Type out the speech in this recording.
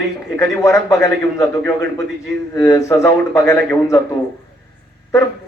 एखादी वरात बघायला घेऊन जातो किंवा गणपतीची सजावट बघायला घेऊन जातो, तर.